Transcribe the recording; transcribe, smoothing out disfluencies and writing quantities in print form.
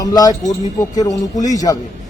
মামলায় কর্মীপক্ষের অনুকূলেই যাবে।